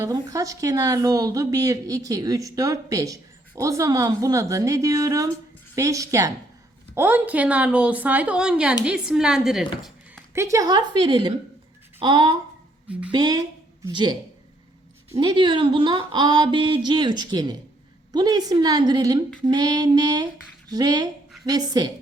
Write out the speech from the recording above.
Kaç kenarlı oldu? 1, 2, 3, 4, 5. O zaman buna da ne diyorum? Beşgen. 10 kenarlı olsaydı ongen diye isimlendirirdik. Peki harf verelim. A, B, C. Ne diyorum buna? A, B, C üçgeni. Bunu isimlendirelim. M, N, R ve S.